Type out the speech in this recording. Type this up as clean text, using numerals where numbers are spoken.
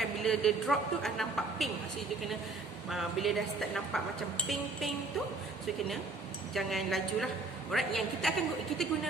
Bila dia drop tu nampak pink. So you kena, bila dah start nampak macam pink-pink tu, so kena jangan laju lah. Alright, yang kita guna.